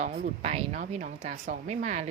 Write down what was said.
2หลุดไปเนาะพี่น้องจ๋า2ไม่มา